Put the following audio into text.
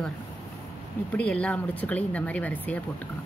வரணும். இப்படி எல்லா முடிச்சுக்களையும் இந்த மாதிரி வரிசையாக போட்டுக்கணும்.